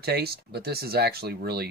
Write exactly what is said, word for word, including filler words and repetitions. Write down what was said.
taste, but this is actually really